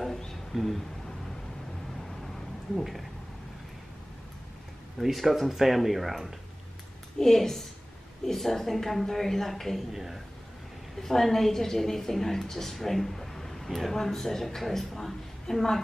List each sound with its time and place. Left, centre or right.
0.5 s speech: centre
2.7 s speech: centre
5.0 s speech: centre
7.2 s a woman's voice: centre
9.9 s speech: centre
11.0 s a woman's voice: centre